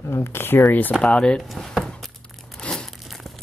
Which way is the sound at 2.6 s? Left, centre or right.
Centre.